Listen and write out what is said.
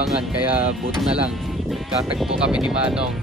Kaya buti na lang, katagpo kami ni Manong.